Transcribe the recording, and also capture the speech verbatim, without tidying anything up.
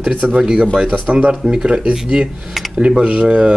тридцать два гигабайта стандарт, micro S D, либо же.